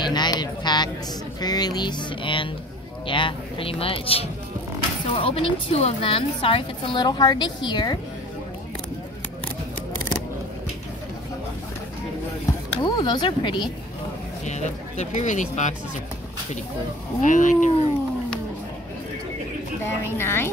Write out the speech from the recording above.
United Packs pre-release, and yeah, pretty much. So we're opening two of them. Sorry if it's a little hard to hear. Ooh, those are pretty. Yeah, the pre-release boxes are pretty cool. I like their art. Very nice.